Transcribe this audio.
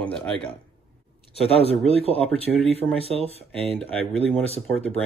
One that I got. So I thought it was a really cool opportunity for myself, and I really want to support the brand.